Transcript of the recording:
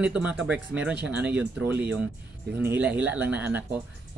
Nito mga kaberks, meron siyang ano yung trolley, yung hinihila-hila lang ng anak ko.